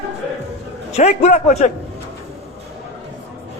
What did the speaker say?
Çek, bırakma, çek.